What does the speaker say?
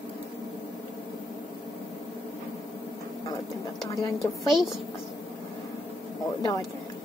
Вот, ребята, варианте Фейсикс. Ой, давайте.